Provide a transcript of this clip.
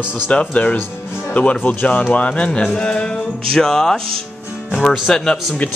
Of the stuff. There's the wonderful John Wyman and Josh, and we're setting up some guitar.